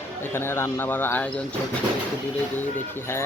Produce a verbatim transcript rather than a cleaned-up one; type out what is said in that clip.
এখানে রান্না বাড়ার আয়োজন চলছে। একটু দূরে গিয়ে দেখি, হ্যাঁ।